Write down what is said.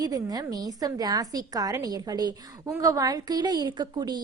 இதுங்க மேசம் ராசிக்கார நேயர்களே, உங்க வாழ்க்கையில இருக்கக்கூடிய